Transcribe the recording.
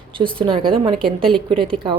చూస్తున్నారు కదా, మనకి ఎంత లిక్విడ్ అయితే కావాలో.